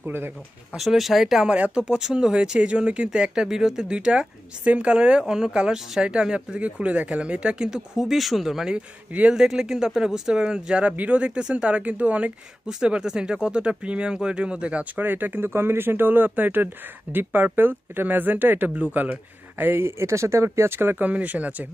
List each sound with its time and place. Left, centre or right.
0.0 s speech: right
0.7 s speech: centre
1.5 s a woman's voice: right
8.7 s a woman's voice: right
9.3 s a woman's voice: centre; by 12.3 s right
12.6 s a woman's voice: centre
15.0 s speech: right
20.0 s speech: right
21.1 s a woman's voice: right